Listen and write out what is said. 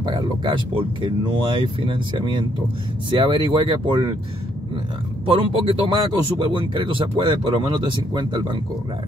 Pagarlo cash porque no hay financiamiento. Se averigüé que por un poquito más, con súper buen crédito se puede, pero menos de 50 el banco.